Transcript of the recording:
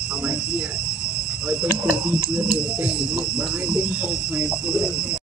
เอามาเที่ย เอาไปคุยเพื่อนเลยเต้นបានហើយយើងចូលខ្មែរ។